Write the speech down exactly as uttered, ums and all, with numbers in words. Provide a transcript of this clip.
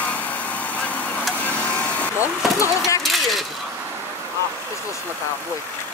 Man, anderhalf jaar geleden. Ah, het is los van elkaar, mooi.